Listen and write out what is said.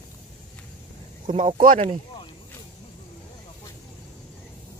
คุณมาเอาก้อนอันนี้